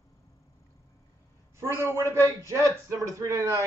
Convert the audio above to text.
For the Winnipeg Jets, number 399,